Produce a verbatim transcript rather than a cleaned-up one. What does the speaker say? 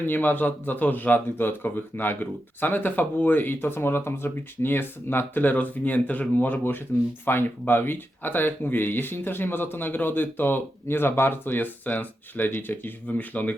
Nie ma za, za to żadnych dodatkowych nagród. Same te fabuły i to, co można tam zrobić, nie jest na tyle rozwinięte, żeby można było się tym fajnie pobawić. A tak jak mówię, jeśli też nie ma za to nagrody, to nie za bardzo jest sens śledzić jakichś wymyślonych.